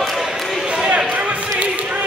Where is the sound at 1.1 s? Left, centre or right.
Right.